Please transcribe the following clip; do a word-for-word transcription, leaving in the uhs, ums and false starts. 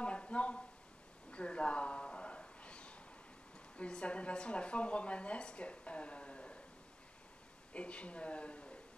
Maintenant que la, que d'une certaine façon la forme romanesque euh, est une,